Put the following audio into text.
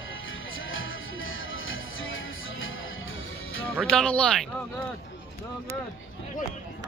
Right down the line. So good. So good.